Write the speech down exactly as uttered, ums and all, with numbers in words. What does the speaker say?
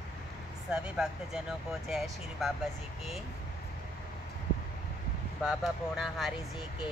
सभी भक्तजनों को जय श्री बाबा जी की, बाबा पौणाहारी जी के।